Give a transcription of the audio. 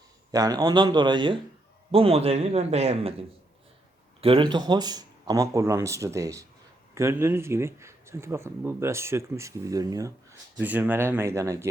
Yani ondan dolayı bu modelini ben beğenmedim. Görüntü hoş ama kullanışlı değil. Gördüğünüz gibi sanki bakın bu biraz çökmüş gibi görünüyor. Büzülmeler meydana geliyor.